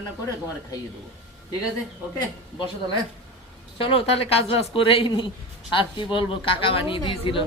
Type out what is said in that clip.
করে তোমার খাইয়ে দেবো, ঠিক আছে? ওকে, বসো তাহলে, হ্যাঁ? চলো তাহলে কাজ বাজ করেই নি, আর কি বলবো, কাকা বানিয়ে দিয়েছিল।